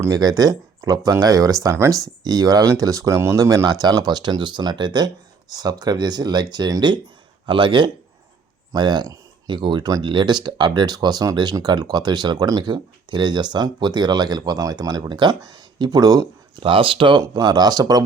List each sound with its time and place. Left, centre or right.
0.1 s speech: right
2.2 s speech: right
7.4 s speech: right
8.7 s speech: right
16.6 s speech: right
17.2 s speech: right